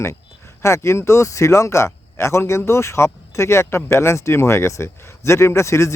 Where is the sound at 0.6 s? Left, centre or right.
Left.